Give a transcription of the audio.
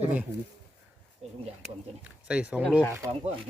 ตัวนี้ ใส่ถุงยางก่อนตัวนี้ ใส่ 2 โล ของพวก